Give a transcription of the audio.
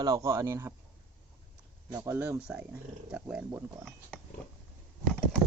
เราก็อันนี้นะครับ เราก็เริ่มใส่นะจากแหวนบนก่อน